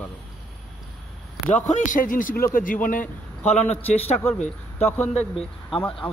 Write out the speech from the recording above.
করো। যখনই সেই জিনিসগুলোকে জীবনে ফলানোর চেষ্টা করবে, তখন দেখবে আমার।